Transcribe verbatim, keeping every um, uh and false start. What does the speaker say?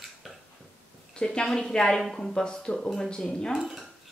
Cerchiamo di creare un composto omogeneo.